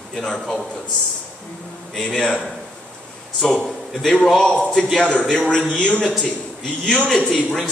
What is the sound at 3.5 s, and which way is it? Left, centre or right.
A man's voice, centre.